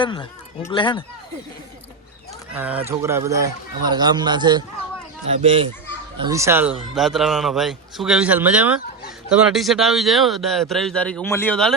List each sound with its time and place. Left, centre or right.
0.0 s speech: centre
2.5 s speech: centre